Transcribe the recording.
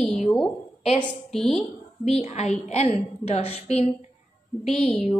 DUSTBIN dustbin. D.